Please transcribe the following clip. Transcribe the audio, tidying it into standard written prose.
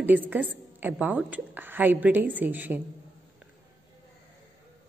Discuss about hybridization.